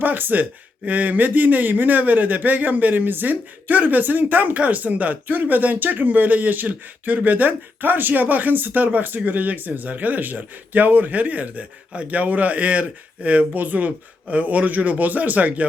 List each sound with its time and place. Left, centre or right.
0.0 s speech: right